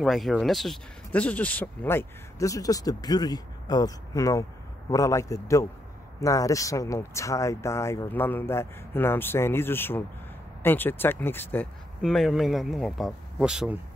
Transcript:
Right here, and this is just something light. This is just the beauty of, you know, what I like to do. Nah, this ain't no tie-dye or none of that. You know what I'm saying? These are some ancient techniques that you may or may not know about. With some